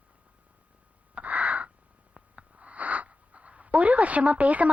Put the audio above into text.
ஒரு வருஷமா பேச.